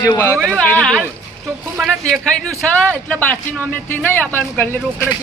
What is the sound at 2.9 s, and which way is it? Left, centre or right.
Speech, centre.